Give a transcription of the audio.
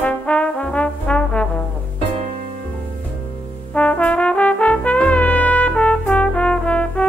(no speech)